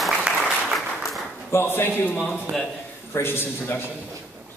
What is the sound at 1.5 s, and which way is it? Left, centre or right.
A man's voice, left.